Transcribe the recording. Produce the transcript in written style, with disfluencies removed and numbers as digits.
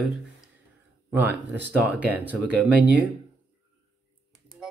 Right, let's start again. So we go menu.